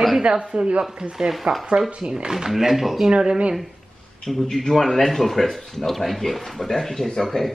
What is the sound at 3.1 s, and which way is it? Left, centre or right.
Speech, right.